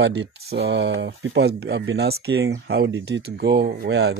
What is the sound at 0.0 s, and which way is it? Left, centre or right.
Speech, right.